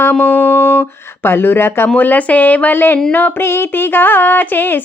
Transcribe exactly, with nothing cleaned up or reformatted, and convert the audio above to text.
పలు రకముల సేవలెన్నో ప్రీతిగా చేసి.